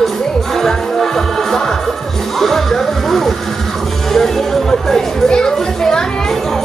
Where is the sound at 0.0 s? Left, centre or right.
Centre.